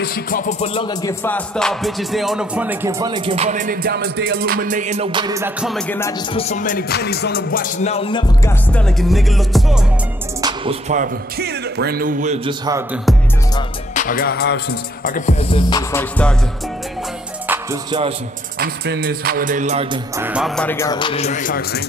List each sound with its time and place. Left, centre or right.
0.0 s music: left; by 3.2 s centre
3.3 s music: right; by 6.1 s centre
6.3 s music: left
8.7 s music: centre
10.4 s music: right
12.4 s speech: centre
13.9 s music: left
15.9 s speech: centre
18.6 s music: right
20.2 s speech: centre; by 21.8 s left